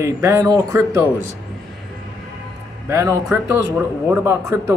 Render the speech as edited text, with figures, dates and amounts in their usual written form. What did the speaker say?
Ban all cryptos. Ban all cryptos? What about crypto?